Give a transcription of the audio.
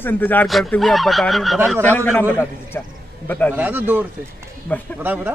इंतजार करते हुए आप बता रहे हैं, चैनल का नाम बता दीजिए। अच्छा बता दो दूर से बता।